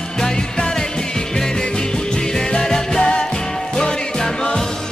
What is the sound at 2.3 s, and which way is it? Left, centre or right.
Music, centre.